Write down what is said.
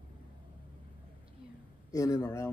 Yeah. In and around.